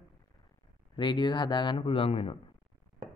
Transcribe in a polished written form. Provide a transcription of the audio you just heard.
Radio එක හදාගන්න පුළුවන් වෙනවා.